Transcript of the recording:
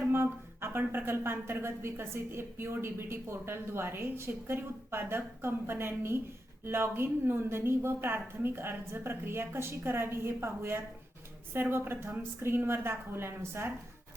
मग आपण प्रकल्पांतर्गत विकसित FPO DBT पोर्टलद्वारे शेतकरी उत्पादक कंपन्यांनी लॉग इन, नोंदणी व प्राथमिक अर्ज प्रक्रिया कशी करावी हे पाहूयात. सर्वप्रथम स्क्रीनवर दाखवल्यानुसार.